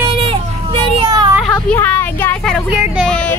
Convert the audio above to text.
Video. I hope you guys had a weird day.